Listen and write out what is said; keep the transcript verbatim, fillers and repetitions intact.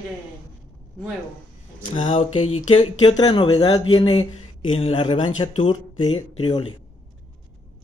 Nuevo. Ah, ok. ¿Y qué, qué otra novedad viene en la Revancha Tour de Trioli?